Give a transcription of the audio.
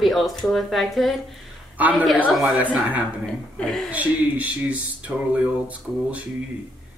Be old school if I could. I'm the reason why that's not happening. Like she's totally old school. She.